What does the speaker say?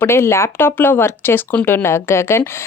అప్పుడే ల్యాప్టాప్లో వర్క్ చేసుకుంటున్న గగన్.